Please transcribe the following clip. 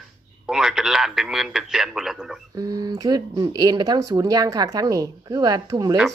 ผมให้เป็นล้านเป็นหมื่นเป็นแสนหมดแล้วสนุก อืมคือเอ็นไปทั้งศูนย์อย่างคักทั้งนี่คือว่าทุ่มเลย